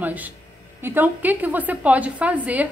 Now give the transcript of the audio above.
Então, o que que você pode fazer?